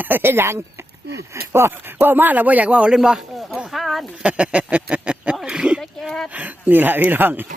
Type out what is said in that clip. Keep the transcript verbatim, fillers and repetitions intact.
เฮ็ดหยัง ว่าว่ามาแล้วบ่อยากเว่าเล่นบ่ เออเขาค้าน เขาให้กินแต่แก๊ส นี่แหละพี่น้อง